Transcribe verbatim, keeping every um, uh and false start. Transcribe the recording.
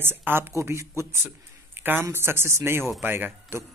आपको भी कुछ काम सक्सेस नहीं हो पाएगा। तो।